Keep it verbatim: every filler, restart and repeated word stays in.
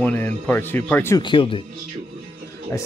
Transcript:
One and part two. Part two killed it. I